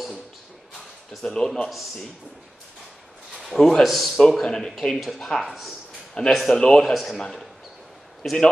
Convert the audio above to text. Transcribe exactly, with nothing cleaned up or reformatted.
Does the Lord not see? Who has spoken and it came to pass, unless the Lord has commanded it? Is it not